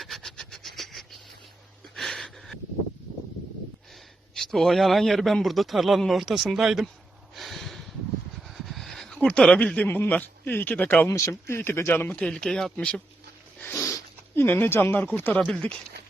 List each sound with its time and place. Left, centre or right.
0.2 s a sound: centre
4.4 s a man's voice: centre
7.3 s snort: centre
8.4 s a sound: centre
9.1 s a man's voice: centre
11.1 s speech: left
12.1 s speech: centre
13.7 s a sound: left
14.3 s speech: left
15.5 s speech: centre